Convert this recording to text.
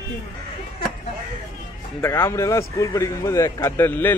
இந்த காமெடி எல்லாம் ஸ்கூல் படிக்கும்போது கடல்லே.